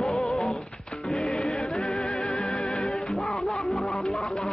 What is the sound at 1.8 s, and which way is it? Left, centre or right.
Music, centre.